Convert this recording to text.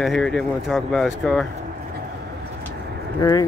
Out here didn't want to talk about his car. There ain't.